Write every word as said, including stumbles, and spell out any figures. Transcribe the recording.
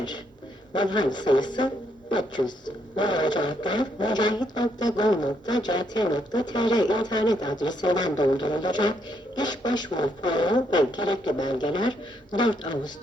Münhal sayısı üç yüz. Müracaatlar mücahit nokta gov nokta c t nokta t r internet adresinden doldurulacak. İş başvuru formu ve gerekli belgeler dört Ağustos.